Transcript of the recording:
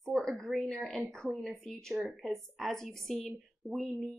for a greener and cleaner future, because as you've seen, we need